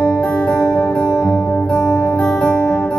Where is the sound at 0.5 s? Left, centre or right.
Left.